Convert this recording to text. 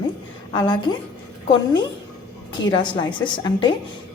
అలాగే కొన్ని కీరా స్లైసెస్, అంటే.